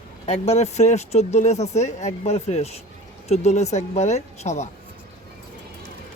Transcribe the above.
একবারে fresh 14 less আছে, একবারে ফ্রেশ 14 লেস, একবারে সাদা।